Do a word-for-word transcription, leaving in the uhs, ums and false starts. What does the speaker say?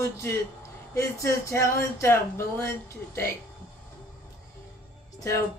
It's a challenge I'm willing to take. So.